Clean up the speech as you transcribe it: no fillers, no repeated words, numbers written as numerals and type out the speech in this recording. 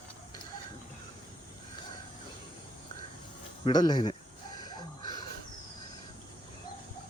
വിടല്ല അതിനെ.